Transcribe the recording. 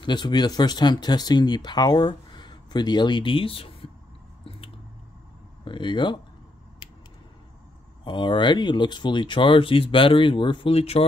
This will be the first time testing the power for the LEDs. There you go. Alrighty, it looks fully charged. These batteries were fully charged.